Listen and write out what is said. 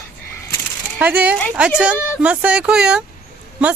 Hadi açın, masaya koyun.